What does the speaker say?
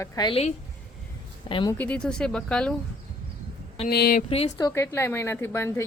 ખાઈ લઈ. અહીં મૂકી દીધું છે બકાલું. અને ફ્રીજ તો કેટલાય મહિનાથી બંધ થઈ.